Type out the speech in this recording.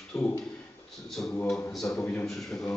Tu, co było zapowiedzią przyszłego